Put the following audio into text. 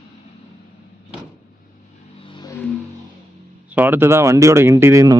So அடுத்ததாக வண்டியோட இன்டீரியர்னு.